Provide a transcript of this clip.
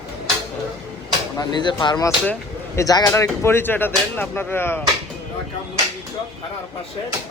ওনার নিজে ফার্ম আছে। এই জায়গাটার একটু পরিচয়টা দেন আপনার। ঢাকা মুরগি চক থানার পাশে।